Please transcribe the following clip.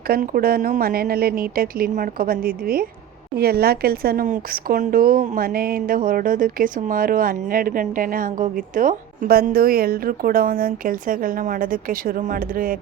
Chicken ಕೂಡ ಮನೆಯಲ್ಲೇ ನೀಟಾಗಿ ಕ್ಲೀನ್ ಮಾಡ್ಕೊಬಂದಿದ್ವಿ. ಎಲ್ಲ ಕೆಲಸನೂ ಮುಗಿಸ್ಕೊಂಡು ಮನೆಯಿಂದ ಹೊರಡೋದಕ್ಕೆ ಸುಮಾರು 12 ಗಂಟೆನೇ ಆಗೋಗಿತ್ತು. ಬಂದು ಎಲ್ಲರೂ ಕೂಡ ಒಂದೊಂದು ಕೆಲಸಗಳನ್ನ ಮಾಡೋದಕ್ಕೆ ಶುರು ಮಾಡಿದ್ರು.